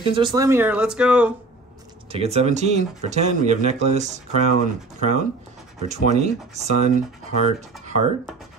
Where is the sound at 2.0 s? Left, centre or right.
Centre.